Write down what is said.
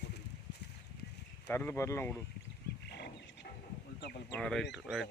தரது பரலாம் விடு. ஆ, right right.